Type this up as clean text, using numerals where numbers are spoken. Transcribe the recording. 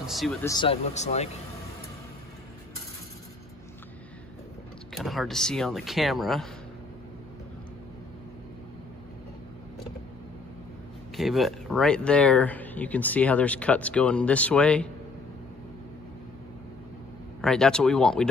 And see what this side looks like. It's kind of hard to see on the camera. Okay, but right there, you can see how there's cuts going this way. Right, that's what we want. We